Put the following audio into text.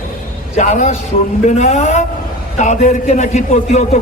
যারা শুনবে না তাদেরকে নাকি প্রতিহত।